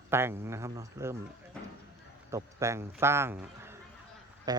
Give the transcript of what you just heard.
แต่งนะครับเนาะเริ่ม ตกแต่งสร้าง